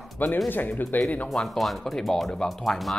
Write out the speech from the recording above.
Và nếu như trải nghiệm thực tế thì nó hoàn toàn có thể bỏ được vào thoải mái.